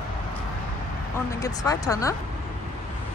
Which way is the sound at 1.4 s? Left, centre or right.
Centre.